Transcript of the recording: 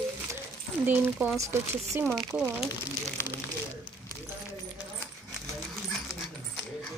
దీని కాస్ట్ వచ్చేసి మాకు.